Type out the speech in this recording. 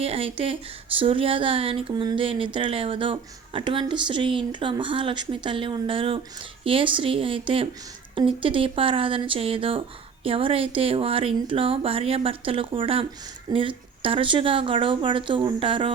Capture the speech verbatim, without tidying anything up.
అయితే సూర్యోదయానికి ముందే నిద్ర లేవదో అటువంటి స్త్రీ ఇంట్లో మహాలక్ష్మి తల్లి ఉండరు. ఏ స్త్రీ అయితే నిత్య దీపారాధన చేయదో, ఎవరైతే వారి ఇంట్లో భార్యాభర్తలు కూడా నిర్ తరచుగా గొడవ పడుతూ ఉంటారో.